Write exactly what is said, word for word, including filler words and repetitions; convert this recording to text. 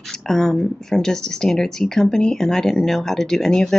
um, from just a standard seed company, and I didn't know how to do any of this.